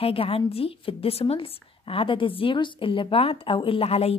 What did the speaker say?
حاجة عندي في ال decimals عدد ال zeros اللي بعد أو اللي على.